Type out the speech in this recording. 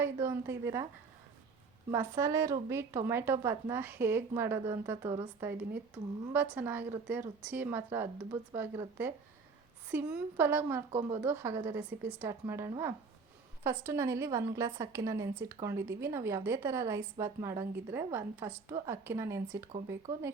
ಇದು ಅಂತ ಇದ್ದೀರಾ. ಮಸಾಲೆ ರುಬ್ಬಿ ಟೊಮೆಟೊ ಬಾತ್ನ ಹೇಗೆ ಮಾಡೋದು ಅಂತ ತೋರಿಸ್ತಾ ಇದ್ದೀನಿ. ತುಂಬ ಚೆನ್ನಾಗಿರುತ್ತೆ, ರುಚಿ ಮಾತ್ರ ಅದ್ಭುತವಾಗಿರುತ್ತೆ. ಸಿಂಪಲಾಗಿ ಮಾಡ್ಕೊಬೋದು. ಹಾಗಾದರೆ ರೆಸಿಪಿ ಸ್ಟಾರ್ಟ್ ಮಾಡೋಣವಾ? ಫಸ್ಟು ನಾನಿಲ್ಲಿ 1 ಗ್ಲಾಸ್ ಅಕ್ಕಿನ ನೆನೆಸಿಟ್ಕೊಂಡಿದ್ದೀವಿ. ನಾವು ಯಾವುದೇ ಥರ ರೈಸ್ ಬಾತ್ ಮಾಡೋಂಗಿದ್ರೆ ಫಸ್ಟು ಅಕ್ಕಿನ ನೆನೆಸಿಟ್ಕೊಬೇಕು.